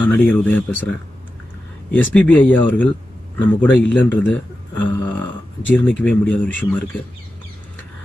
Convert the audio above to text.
நடிகர் உதயா பேசுகிறேன். எஸ்பிபி ஐயா அவர்கள் நம்ம கூட இல்லைன்றது ஜீரணிக்கவே முடியாத ஒரு விஷயமா இருக்குது.